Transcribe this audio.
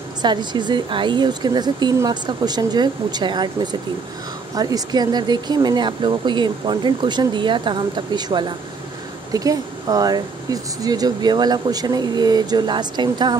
सारी चीज़ें आई है उसके अंदर से 3 मार्क्स का क्वेश्चन जो है पूछा है, 8 में से 3। और इसके अंदर देखिए मैंने आप लोगों को ये इंपॉर्टेंट क्वेश्चन दिया था हम तपिश वाला, ठीक है। और इस ये जो ये वाला क्वेश्चन है, ये जो लास्ट टाइम था।